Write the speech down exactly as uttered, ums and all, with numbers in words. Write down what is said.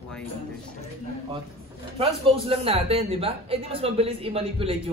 Y intercept. O, transpose lang natin, di ba? Eh di mas mabilis i-manipulate yung